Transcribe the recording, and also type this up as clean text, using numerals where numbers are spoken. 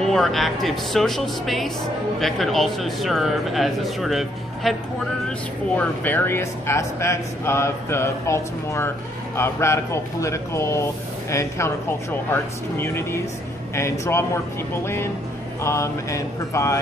More active social space that could also serve as a sort of headquarters for various aspects of the Baltimore radical political and countercultural arts communities, and draw more people in and provide.